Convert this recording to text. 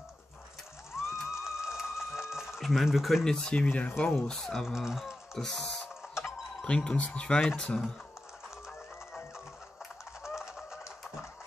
Ich meine, wir können jetzt hier wieder raus, aber das bringt uns nicht weiter.